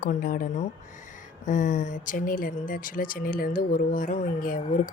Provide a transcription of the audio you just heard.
கொண்டாடணும். சென்னையிலேருந்து, ஆக்சுவலாக சென்னையிலேருந்து ஒரு வாரம் இங்கே ஊருக்கு.